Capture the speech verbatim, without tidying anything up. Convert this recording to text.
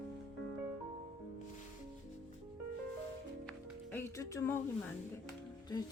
애기 쭈쭈 먹이면 안 돼.